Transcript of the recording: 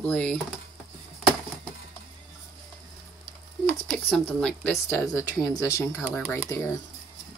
Let's pick something like this as a transition color right there.